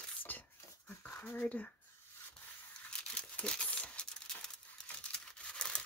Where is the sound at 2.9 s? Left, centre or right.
Left.